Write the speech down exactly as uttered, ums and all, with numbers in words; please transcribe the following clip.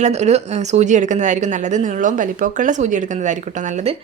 ഒരു സൂചി എടുക്കുന്നതായിരിക്കും നല്ലത്. നീളവും വലിപ്പമൊക്കെ ഉള്ള സൂചി എടുക്കുന്നതായിരിക്കും കേട്ടോ നല്ലത്.